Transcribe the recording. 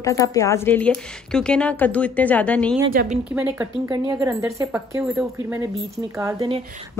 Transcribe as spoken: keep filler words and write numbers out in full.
सा प्याज ले लिए, क्योंकि ना कद्दू इतने ज़्यादा नहीं है। जब इनकी मैंने कटिंग करनी है, अगर अंदर से पक्के हुए तो फिर मैंने बीज निकाल देने।